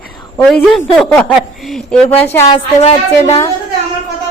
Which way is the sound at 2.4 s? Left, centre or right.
Left.